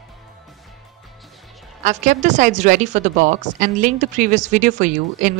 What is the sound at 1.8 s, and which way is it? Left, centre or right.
A woman's voice, right.